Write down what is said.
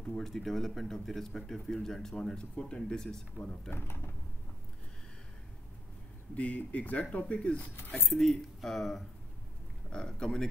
Towards the development of the respective fields and so on and so forth, and this is one of them. The exact topic is actually communication.